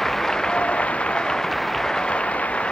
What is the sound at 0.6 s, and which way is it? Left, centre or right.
Applause, left.